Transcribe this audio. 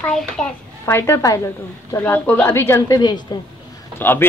Fighter pilot हो। चलो आपको अभी जंग पे भेजते हैं। तो अभी।